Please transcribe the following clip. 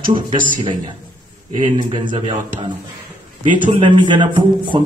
ደስ ይለኛል። ይህንን ገንዘብ ያወጣ ነው። ቤቱን ለሚገነቡ።